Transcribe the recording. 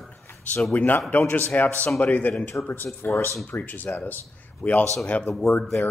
So we don't just have somebody that interprets it for us and preaches at us. We also have the word there.